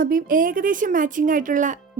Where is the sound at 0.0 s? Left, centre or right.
Right.